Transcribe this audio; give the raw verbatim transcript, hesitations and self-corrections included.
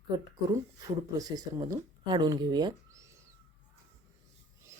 Cut करून food प्रोसेसरमधून काढून घेऊयात.